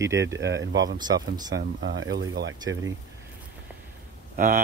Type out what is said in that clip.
He did involve himself in some illegal activity.